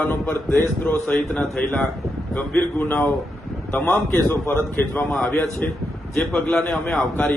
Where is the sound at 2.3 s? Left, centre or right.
Centre.